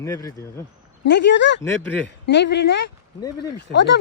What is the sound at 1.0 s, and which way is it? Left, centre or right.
Speech, left.